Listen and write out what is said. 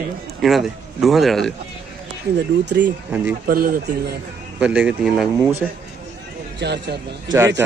इन्हां दे दोहां देना जी। इन्हां 2.30। हाँ जी। परले दा 3 लाख। परले के 3 लाख। मुंह से? चार चार दांत। चार चार।